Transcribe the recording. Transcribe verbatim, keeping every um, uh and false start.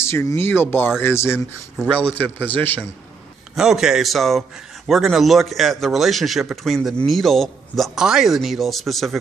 Your needle bar is in relative position. Okay, so we're gonna look at the relationship between the needle, the eye of the needle specifically,